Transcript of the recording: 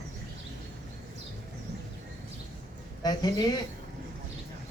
แต่ทีนี้